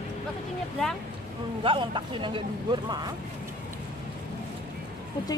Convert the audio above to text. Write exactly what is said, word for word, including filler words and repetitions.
Mbak kucing nyebrang? Enggak, wong taksi nang dhuwur mah. Kucing.